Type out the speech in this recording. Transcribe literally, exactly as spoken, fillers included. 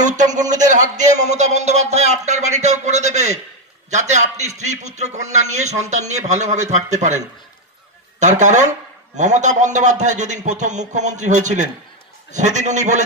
উত্তম কুণ্ডুদের হাত দিয়ে মমতা বন্দ্যোপাধ্যায় আপনার বাড়িটাও করে দেবে, যাতে আপনি স্ত্রী পুত্র কন্যা নিয়ে সন্তান নিয়ে ভালোভাবে থাকতে পারেন। তার কারণ মমতা বন্দ্যোপাধ্যায় যেদিন প্রথম মুখ্যমন্ত্রী হয়েছিলেন সেদিন উনি বলে।